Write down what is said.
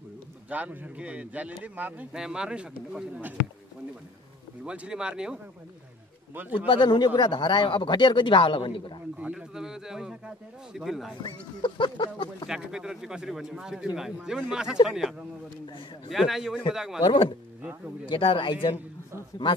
जान के जालीले मार्ने? नै मार्नै सकिन्न, कसरी मार्ने भन्ने भनेर बल्छीले मार्ने हो। उत्पादन हुने कुरा त हरायो, अब घटेर कति भाव होला भन्ने कुरा। घटेर त तपाईँको चाहिँ अब सिद्धिल लाग्यो। ट्याक्कै चाहिँ कसरी भन्ने, सिद्धिल लाग्यो। जे पनि माछा छ नि यहाँ, बिहान आइयो भने मजाको माछा। केटाहरू आइछन्।